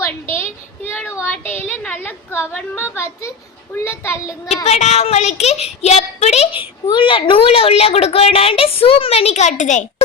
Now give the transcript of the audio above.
கொண்டு இதோட ஓட்டையில நல்லா கவனமா பார்த்து உள்ள தள்ளுங்க. இப்ப நான் உங்களுக்கு எப்படி உள்ள நூலை உள்ள கொடுக்கணும்னு சூம் பண்ணி காட்டுதேன்.